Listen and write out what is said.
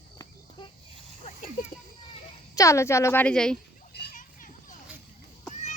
চলো চলো বাড়ি যাই।